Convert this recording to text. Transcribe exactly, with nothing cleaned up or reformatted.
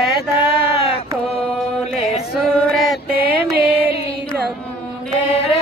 दा खोले सूरत मेरी।